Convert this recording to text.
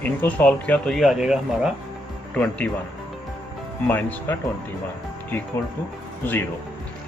इनको सॉल्व किया तो ये आ जाएगा हमारा 21 माइनस का 21 इक्वल टू 0।